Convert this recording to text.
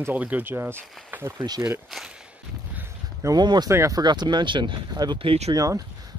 All the good jazz. I appreciate it. And one more thing I forgot to mention. I have a Patreon.